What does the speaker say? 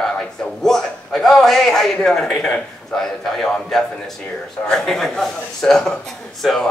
Like, so what? Like, oh, hey, how you doing? How you doing? So I tell you, I'm deaf in this ear. Sorry. So.